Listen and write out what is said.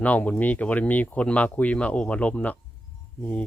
น้องบุญมีก็บ่ได้มีคนมาคุยมาโอ้มาลมเนาะ มี